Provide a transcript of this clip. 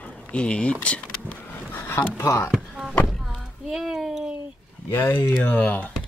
Eat hot pot. Hot pot. Yay! Yeah.